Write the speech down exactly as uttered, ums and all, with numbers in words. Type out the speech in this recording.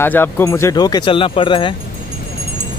आज आपको मुझे ढो के चलना पड़ रहा है।